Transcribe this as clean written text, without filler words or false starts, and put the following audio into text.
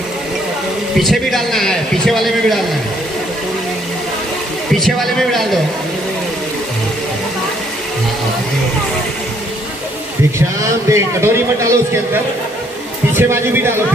पीछे भी डालना है, पीछे वाले में भी डालना है, पीछे वाले में भी डाल दो। भिक्षाम दे, कटोरी मत डालो उसके अंदर, पीछे बाजू भी डालो।